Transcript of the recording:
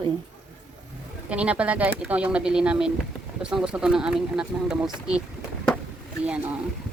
Eh. Kanina pala guys, ito yung nabili namin. Gustong gusto to ng aming anak ng Gamoski. Ayan oh.